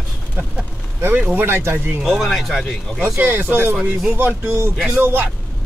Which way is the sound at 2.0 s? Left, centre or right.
Centre.